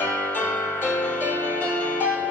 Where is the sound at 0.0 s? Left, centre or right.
Left.